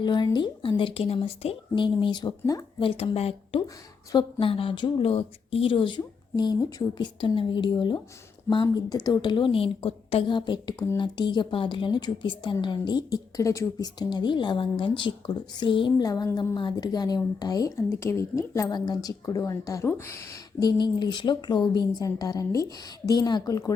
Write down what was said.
Hello అండి, అందరికీ నమస్తే. నేను మీ Swapna. Welcome back to Swapna Raju vlogs. ఈరోజు నేను చూపిస్తున్న వీడియోలో మా మిద్దె తోటలో నేను కొత్తగా పెట్టుకున్న తీగ పాదులను చూపిస్తాను రండి. ఇక్కడ చూపిస్తున్నది లవంగం చిక్కుడు. సేమ్ లవంగం మాదిరిగానే ఉంటాయి, అందుకే వీటిని లవంగం చిక్కుడు అంటారు. దీన్ని ఇంగ్లీష్లో క్లోవ్ బీన్స్ అంటారండి. దీని ఆకులు కూడా.